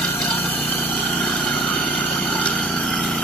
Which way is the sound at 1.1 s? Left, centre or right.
Left.